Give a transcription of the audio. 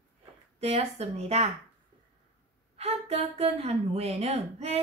되었습니다. 합격을 한 후에는.